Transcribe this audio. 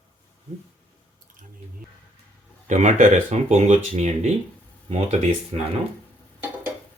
టమాటా రసం పొంగొచ్చినాయండి. మూత తీస్తున్నాను.